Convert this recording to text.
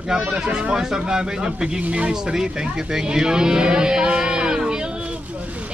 Nga pala sa sponsor namin, yung Piging Ministry. Thank you, thank you.